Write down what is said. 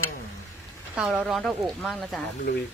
เตาเราร้อนระอุมากนะจ๊ะ หอมลุย